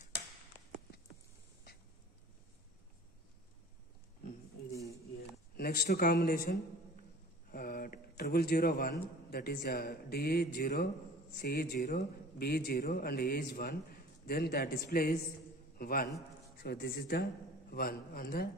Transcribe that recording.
Next combination 0001, that is D0 C0 B0 and A is 1. Then the display is 1. So this is the 1 on the.